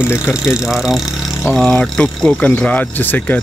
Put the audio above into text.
लेकर के जा रहा हूँ टुपको कनराज जिसे कहते।